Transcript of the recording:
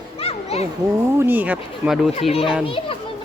โอ้โห นี่ครับ มาดูทีมงาน